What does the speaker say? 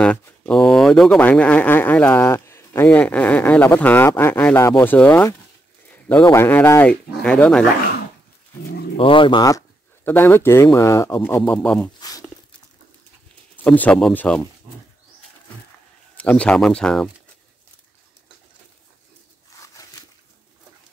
Ôi đố các bạn ai là Bách Hợp, ai là bò sữa? Đố các bạn ai đây? Hai đứa này là ôi mệt. Tao đang nói chuyện mà ùm ùm ùm ùm. Sòm sòm. Sòm sòm.